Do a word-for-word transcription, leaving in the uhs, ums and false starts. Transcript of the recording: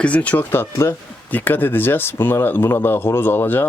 Kızım çok tatlı. Dikkat edeceğiz. Bunlara, buna daha horoz alacağım.